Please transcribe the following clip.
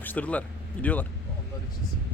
Yapıştırdılar. Gidiyorlar. Onlar için.